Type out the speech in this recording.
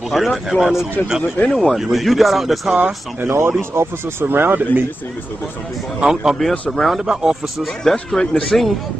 I'm not drawing the attention of anyone. When you got out the car and all these officers surrounded me, I'm being surrounded by officers. That's creating the scene.